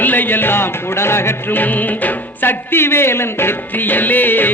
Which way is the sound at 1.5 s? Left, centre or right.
Left.